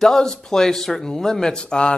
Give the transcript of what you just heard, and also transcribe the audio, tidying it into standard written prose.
does place certain limits on